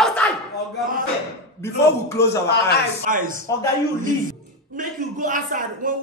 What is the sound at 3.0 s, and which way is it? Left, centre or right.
A man's voice, right.